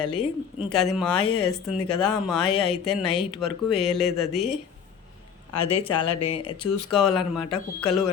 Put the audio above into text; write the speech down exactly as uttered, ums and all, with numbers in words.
ఇంకా అది మాయ వేస్తుంది కదా, ఆ మాయ అయితే నైట్ వరకు వేయలేదు అది. అదే చాలా డే చూసుకోవాలన్నమాట కుక్కలు.